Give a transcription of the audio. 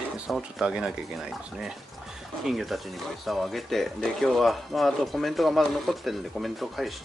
餌をちょっとあげなきゃいけないですね。金魚たちにも餌をあげて、で、今日は、まあ、あとコメントがまだ残ってるんで、コメントを返し